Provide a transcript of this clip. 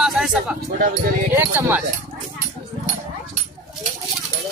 एक चम्मच।